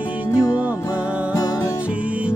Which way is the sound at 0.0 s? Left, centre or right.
Centre.